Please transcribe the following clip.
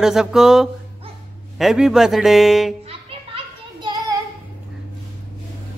सबको happy birthday.